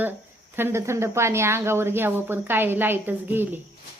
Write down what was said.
थंड थंड पाणी अंगावर घ्यावं, पण काय लाईटच गेली.